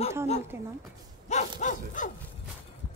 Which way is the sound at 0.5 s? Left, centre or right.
Centre.